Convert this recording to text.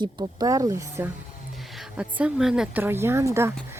І поперлися. А це в мене троянда.